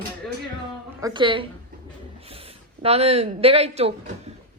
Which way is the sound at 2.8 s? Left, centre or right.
Right.